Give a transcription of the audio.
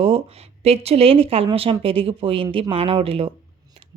పెచ్చులేని కల్మషం పెరిగిపోయింది మానవుడిలో.